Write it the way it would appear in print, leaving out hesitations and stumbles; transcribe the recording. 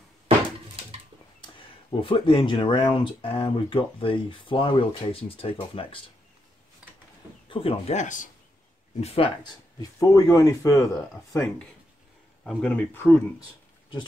We'll flip the engine around and we've got the flywheel casing to take off next. Cooking on gas. In fact, before we go any further, I think I'm going to be prudent. Just